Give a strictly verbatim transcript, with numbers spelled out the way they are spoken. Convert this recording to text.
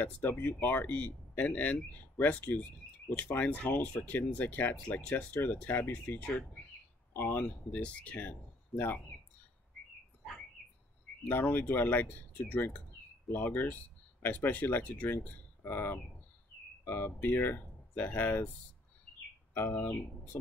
That's W R E N N Rescues, which finds homes for kittens and cats like Chester, the tabby featured on this can. Now, not only do I like to drink lagers, I especially like to drink um, uh, beer that has um, some